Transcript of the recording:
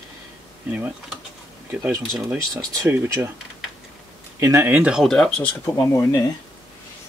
Anyway, get those ones in at least. That's two which are in that end to hold it up, so I was going to put one more in there.